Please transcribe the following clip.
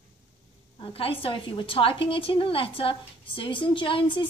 Okay, so if you were typing it in a letter, Susan Jones's